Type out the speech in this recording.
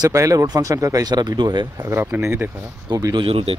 इससे पहले road function का कई सारा वीडियो है, अगर आपने नहीं देखा तो वीडियो जरूर देख।